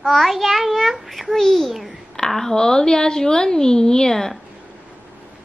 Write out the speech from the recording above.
Olha a minha. A Rola e a Joaninha.